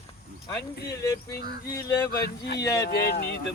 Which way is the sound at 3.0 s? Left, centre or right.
Left.